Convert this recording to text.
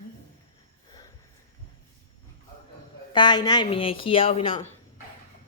ตายนายแม่ใหญ่เขียวพี่น้อง